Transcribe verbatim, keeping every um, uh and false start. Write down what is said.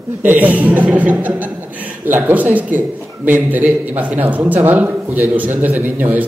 Eh, la cosa es que me enteré, imaginaos, un chaval cuya ilusión desde niño es